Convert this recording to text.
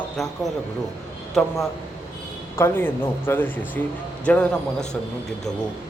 ಪ್ರಾಕಾರಗಳು ತಮ್ಮ ಕಲೆಯನ್ನು ಪ್ರದರ್ಶಿಸಿ ಜನರ ಮನಸ್ಸನ್ನು ಗೆದ್ದವು.